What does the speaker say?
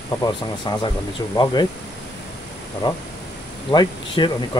तपाईँहरूसँग साझा गर्नेछु भ्लग है। र लाइक, सेयर अनि।